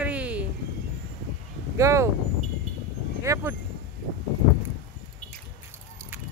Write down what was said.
Three. Go. Here po.